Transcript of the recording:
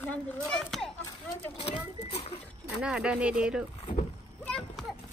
อันน่าเดินดีๆลูก。